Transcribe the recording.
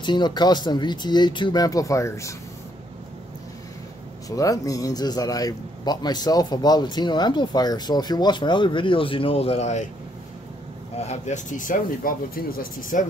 Latino Custom VTA tube amplifiers. So that means is that I bought myself a Bob Latino amplifier. So if you watch my other videos, you know that I have the ST70, Bob Latino's ST70.